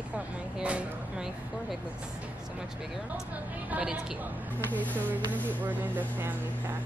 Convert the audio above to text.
Out my hair, my forehead looks so much bigger, but it's cute. Okay, so we're gonna be ordering the family pack.